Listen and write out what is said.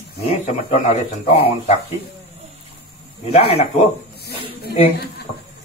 Nih, semeton Arya Sentong anggon saksi. Bilang enak tuh.